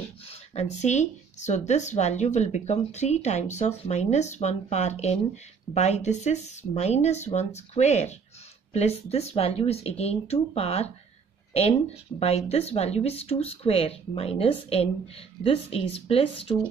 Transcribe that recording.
And see, so this value will become 3 times of minus 1 power n by this is minus 1 square plus this value is again 2 power n by this value is 2 square minus n. This is plus 2.